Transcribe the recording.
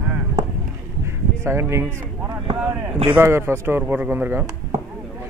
Second innings Diwakar first over போடுறதுக்கு வந்திருக்கான்.